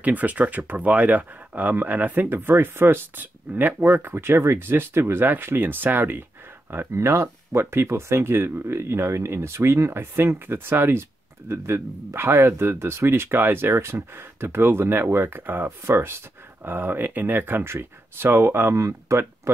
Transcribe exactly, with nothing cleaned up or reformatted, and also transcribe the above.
Infrastructure provider. Um, and I think the very first network which ever existed was actually in Saudi. Uh, not what people think, you know, in, in Sweden. I think that Saudis the, the, hired the, the Swedish guys, Ericsson, to build the network uh, first uh, in their country. So, um, but, but.